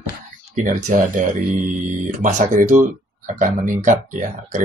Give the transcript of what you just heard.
Kinerja dari rumah sakit itu akan meningkat ya.